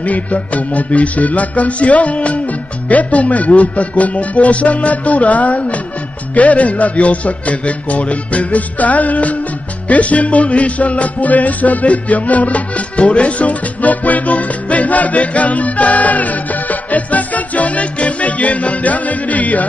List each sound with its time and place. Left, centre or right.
0.0 s a man's voice: left
9.8 s music: left